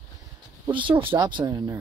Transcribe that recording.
We'll just throw a stop sign in there.